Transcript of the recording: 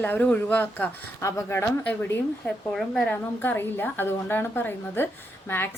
എല്ലാവരും ഒഴിവാക്കുക. അപകടം എവിടെയും എപ്പോഴും വരാമെന്ന് നമുക്കറിയില്ല. അതുകൊണ്ടാണ് പറയുന്നത്.